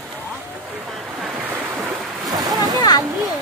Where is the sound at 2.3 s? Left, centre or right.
Right.